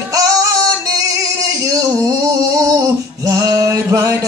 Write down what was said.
I need you like right now.